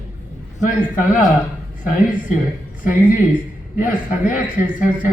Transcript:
पण कला, साहित्य, संगीत या सगळ्या क्षेत्राच्या.